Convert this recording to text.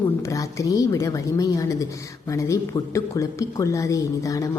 உன் பிரார்த்தனையை விட வலிமையானது. மனதை போட்டு குழப்பிக் கொள்ளாதே. நிதானமாக.